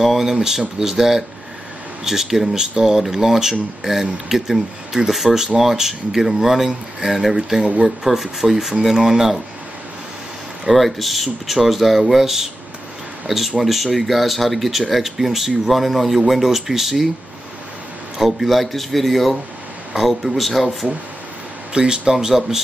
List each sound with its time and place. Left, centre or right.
0.0 s speech: centre
10.7 s speech: centre
13.6 s speech: centre
18.2 s speech: centre
21.7 s speech: right